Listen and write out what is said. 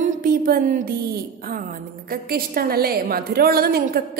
പിബന്തി. ആ, നിങ്ങൾക്കൊക്കെ ഇഷ്ടമാണല്ലേ? മധുരമുള്ളത് നിങ്ങൾക്കൊക്കെ.